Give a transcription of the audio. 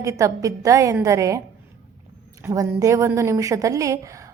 ತಬ್ಬಿದ್ದ ಎಂದರೆ ಒಂದೇ ಒಂದು ನಿಮಿಷದಲ್ಲಿ.